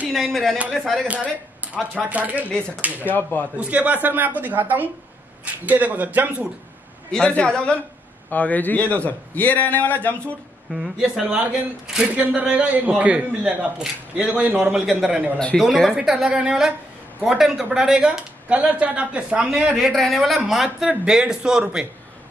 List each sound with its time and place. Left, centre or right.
0.1 s speech: centre
2.0 s a man's voice: right
3.2 s a man's voice: left
3.5 s a man's voice: right
7.1 s a man's voice: centre
8.3 s a man's voice: left
10.7 s speech: centre
11.2 s a man's voice: right
14.9 s speech: centre
16.0 s speech: centre
19.5 s speech: centre